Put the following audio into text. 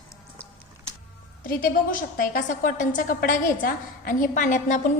तर इथे बघू शकता, एक असा कॉटनचा कपडा घ्यायचा आणि हे पाण्यातनं आपण.